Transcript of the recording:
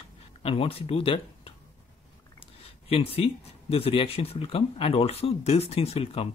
And once you do that, you can see these reactions will come and also these things will come.